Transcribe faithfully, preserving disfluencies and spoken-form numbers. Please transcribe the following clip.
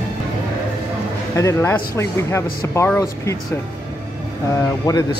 And then lastly, we have a Sbarro's Pizza. Uh, one of the